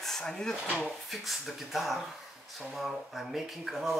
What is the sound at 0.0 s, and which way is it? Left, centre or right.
Speech, centre.